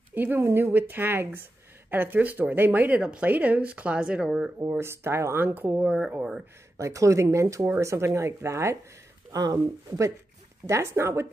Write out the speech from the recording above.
Even new with tags at a thrift store. They might at a Plato's Closet or Style Encore or like Clothing Mentor or something like that. But that's not what